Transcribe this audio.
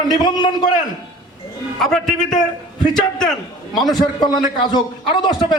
নিবন্ধন করেন, আপনার টিভিতে ফিচার দেন, মানুষের কল্যাণে কাজ হোক, আরো 10টা।